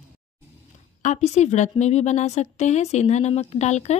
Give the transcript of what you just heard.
आप इसे व्रत में भी बना सकते हैं सेंधा नमक डालकर।